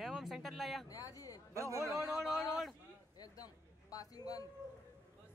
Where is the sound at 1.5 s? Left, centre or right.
Right.